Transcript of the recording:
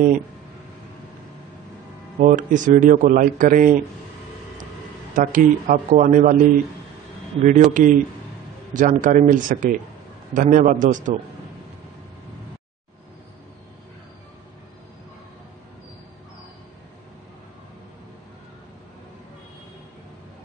और इस वीडियो को लाइक करें ताकि आपको आने वाली वीडियो की जानकारी मिल सके। धन्यवाद दोस्तों।